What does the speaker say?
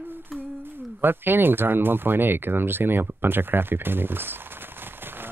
What paintings are in 1.8? Because I'm just getting a bunch of crappy paintings.